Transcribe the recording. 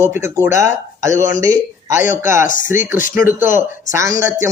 గోపిక కూడా అదిగోండి ఆ యొక్క శ్రీకృష్ణుడితో సాంగత్యం.